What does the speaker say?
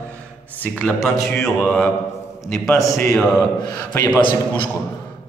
C'est que la peinture n'est pas assez... Enfin, il n'y a pas assez de couches, quoi.